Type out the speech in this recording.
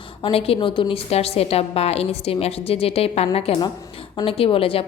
অনেকে নতুন star set বা ইনস্ট্রিম অ্যাডস যে যেটাই পান না কেন, অনেকেই বলে যে।